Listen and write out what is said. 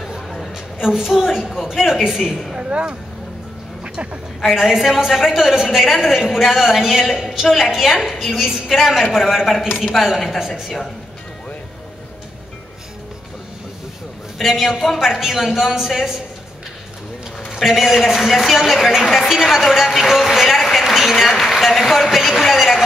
Eufórico, claro que sí. ¿Verdad? Agradecemos al resto de los integrantes del jurado, Daniel Cholakian y Luis Kramer, por haber participado en esta sección. Premio compartido entonces, premio de la Asociación de Cronistas Cinematográficos de la Argentina, la mejor película de la